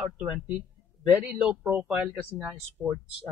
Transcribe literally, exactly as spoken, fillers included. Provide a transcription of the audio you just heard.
R twenty. Very low profile kasi nga sports.